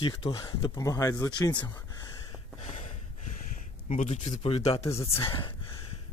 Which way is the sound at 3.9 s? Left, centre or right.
Left.